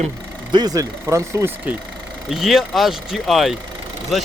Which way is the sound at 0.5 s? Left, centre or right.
Right.